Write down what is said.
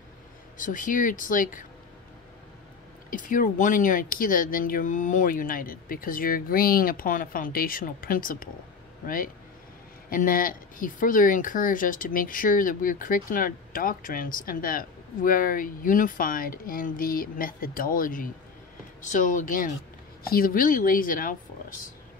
So here it's like, if you're one in your Aqeedah, then you're more united because you're agreeing upon a foundational principle, right? And that he further encouraged us to make sure that we're correct in our doctrines and that we're unified in the methodology. So again, he really lays it out for us.